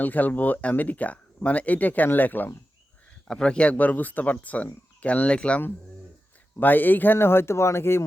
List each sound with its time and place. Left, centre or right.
0.0 s speech: left
3.2 s speech: centre
6.6 s speech: left